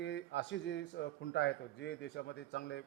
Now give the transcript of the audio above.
असे जे खुंट आहेत जे देशामध्ये चांगले.